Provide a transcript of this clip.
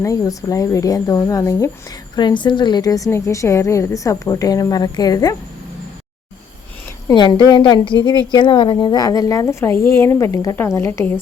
യൂസ്ഫുള്ളായ video എന്ന് തോന്നുവാണെങ്കിൽ ഫ്രണ്ട്സിനും റിലേറ്റീവ്സിനൊക്കെ share ചെയ്ത് സപ്പോർട്ട് ചെയ്യാനും മറക്കരുത്. ഞണ്ട് ഞാൻ രണ്ട് രീതി വെക്കുകയെന്ന് പറഞ്ഞത്, അതല്ലാതെ ഫ്രൈ ചെയ്യാനും പറ്റും കേട്ടോ. നല്ല ടേസ്റ്റ്.